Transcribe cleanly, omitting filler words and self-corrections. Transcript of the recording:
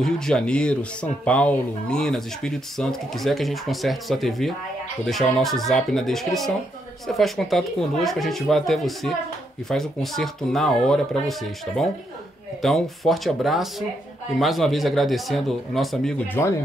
Rio de Janeiro, São Paulo, Minas, Espírito Santo, que quiser que a gente conserte sua TV, vou deixar o nosso zap na descrição. Você faz contato conosco, a gente vai até você e faz o conserto na hora para vocês, tá bom? Então, forte abraço e mais uma vez agradecendo o nosso amigo Johnny.